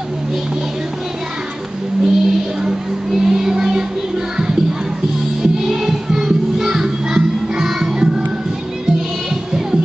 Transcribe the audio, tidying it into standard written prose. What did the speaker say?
Me quiero quedar, pero me voy a primaria. Estamos han pasado.